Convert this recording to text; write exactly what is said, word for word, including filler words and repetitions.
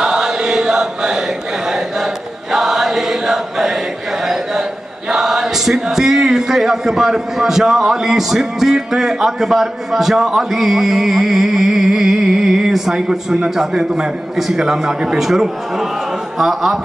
सिद्दीक अकबर या अली, सिद्दीक अकबर या अली। साईं कुछ सुनना चाहते हैं तो मैं इसी कलाम में आगे पेश करूं। आ, आप।